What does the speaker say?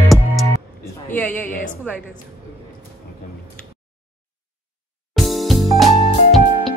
Yeah, it's cool like this. Okay.